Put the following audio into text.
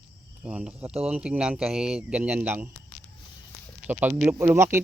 So nakakatuwang tingnan kahit ganyan lang. So pag lumaki.